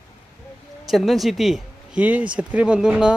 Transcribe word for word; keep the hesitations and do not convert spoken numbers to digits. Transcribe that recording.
चंदन शेती ही शेतकरी बंधूंना.